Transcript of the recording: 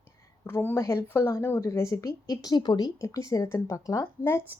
ரொம்ப ஹெல்ப்ஃபுல்லான ஒரு ரெசிபி இட்லி பொடி எப்படி செய்கிறதுன்னு பார்க்கலாம். லெட்ஸ்.